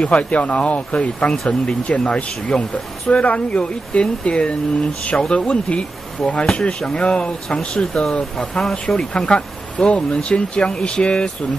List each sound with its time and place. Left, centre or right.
0.0 s speech: left